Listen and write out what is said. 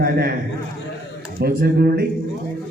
ಇದೆ ಬಜಗೋಳಿ.